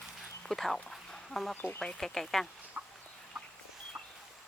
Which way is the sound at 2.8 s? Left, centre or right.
Right.